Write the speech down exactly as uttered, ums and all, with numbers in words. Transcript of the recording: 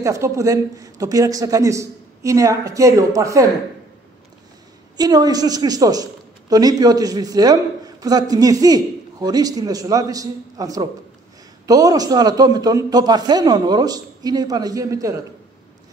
Αυτό που δεν το πείραξε κανείς. Είναι ακέραιο, παρθένο. Είναι ο Ιησούς Χριστός, τον ήπιο της Βηθλεέμ, που θα τιμηθεί χωρίς τη μεσολάβηση ανθρώπου. Το όρος του αλατόμητον, το παρθένον όρος, είναι η Παναγία Μητέρα του.